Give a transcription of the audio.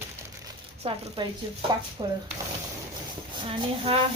60 रुपयाची पाच फळं. आणि हा.